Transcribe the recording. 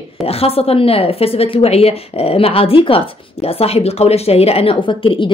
خاصة فلسفة الوعي مع ديكارت صاحب القولة الشهيرة أنا أفكر إذا.